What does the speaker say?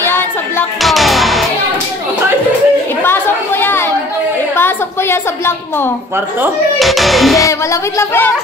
Yan sa blank mo. Ipasok mo yan. Ipasok mo yan sa blank mo. Kwarto? Hindi, malapit-lapit.